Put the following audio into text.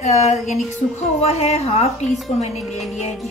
यानी सूखा हुआ है, हाफ टी स्पून मैंने ले लिया है जी।